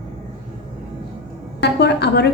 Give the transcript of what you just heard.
তারপর আবারও।